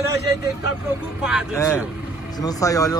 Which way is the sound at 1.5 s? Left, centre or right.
Centre.